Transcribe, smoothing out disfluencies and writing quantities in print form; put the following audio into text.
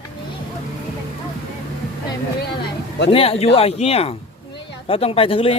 เนี่ย you are here เราต้องไปทางนี้.